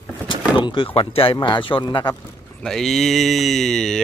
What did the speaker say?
ลุงคือขวัญใจมหาชนนะครับนี่